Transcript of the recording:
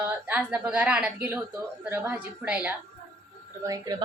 आज ना बघा रानात गेलो होतो तर भाजी खुडायला. तर बघा इकडे.